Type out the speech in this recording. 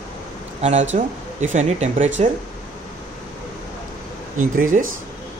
And also if any temperature increases,